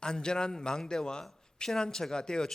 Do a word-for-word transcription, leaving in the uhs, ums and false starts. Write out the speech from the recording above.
안전한 망대와 피난처가 되어.